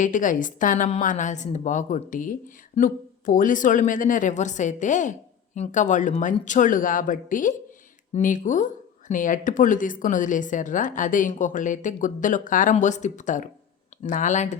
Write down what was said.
లేటుగా ఇస్తానమ్మా అనాల్సింది బాగొట్టి నువ్వు పోలీసు వాళ్ళ మీదనే రివర్స్ అయితే ఇంకా వాళ్ళు మంచోళ్ళు కాబట్టి నీకు నీ అట్టిపళ్ళు తీసుకొని వదిలేశారా. అదే ఇంకొకళ్ళు అయితే గుద్దలో కారం పోసి తిప్పుతారు. నాలాంటిది.